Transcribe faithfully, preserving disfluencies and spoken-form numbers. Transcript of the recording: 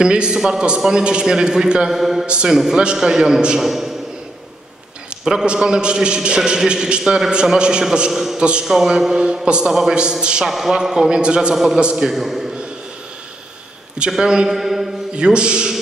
W tym miejscu warto wspomnieć, iż mieli dwójkę synów, Leszka i Janusza. W roku szkolnym trzydzieści trzy trzydzieści cztery przenosi się do, do szkoły podstawowej w Strzakłach koło Międzyrzeca Podlaskiego, gdzie pełni już